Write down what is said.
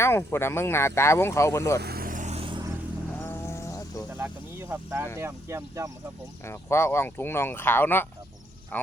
วพุ่นน่ะมึงหน้าตาวงเขาบนโดด ตัว ตลาดก็มีอยู่ครับตาแต้มแก้มจ้ำครับผม คว้าอ่องถุงน่องขาวเนาะ ครับผม เอา